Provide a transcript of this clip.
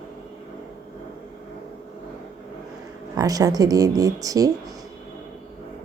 আর সাথে দিয়ে দিচ্ছি।